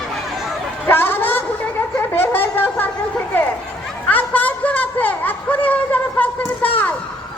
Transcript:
যারা ছুটে গেছে, বের হয়ে যাও সার্কেল থেকে। আর কয়েকজন আছে, এক্ষুনি হয়ে যাবে first, second, third.